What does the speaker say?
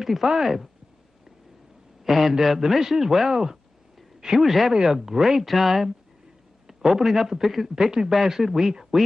55. And the missus, well, she was having a great time opening up the picnic basket. We